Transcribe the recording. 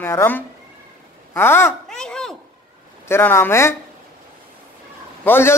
है अरम। हाँ? नहीं हूँ। तेरा नाम है? बोल जल्दी।